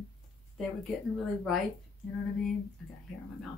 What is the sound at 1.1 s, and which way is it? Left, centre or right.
Speech, centre.